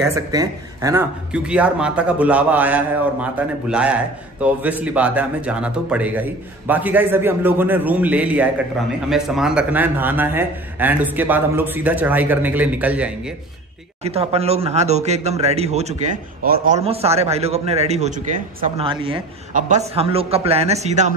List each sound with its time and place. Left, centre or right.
0.0 s a man's voice: centre
14.0 s speech: right